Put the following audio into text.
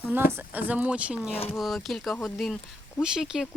У нас замочені було кілька годин кущики.